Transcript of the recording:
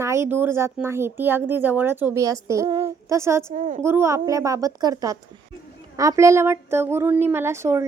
आई दूर जात नाही, ती अगदी जवळच उभी असते. तसंच गुरु आपल्याबाबत करतात. आपल्याला वाटतं गुरूंनी मला सोडलं.